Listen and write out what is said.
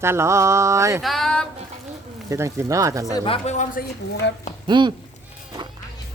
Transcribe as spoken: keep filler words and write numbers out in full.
จารย์ลอย ครับ เฮ็ดจังกินเนาะอาจารย์ลอย ซื้อผักไว้ความใส่อีปูครับ อืม